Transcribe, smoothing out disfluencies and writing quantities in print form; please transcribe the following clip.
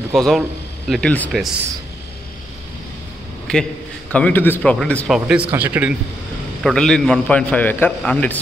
Because of little space. Okay, coming to this property, this property is constructed in totally in 1.5 acre and it's